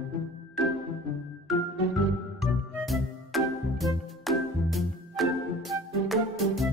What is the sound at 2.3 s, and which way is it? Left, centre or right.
Music, centre.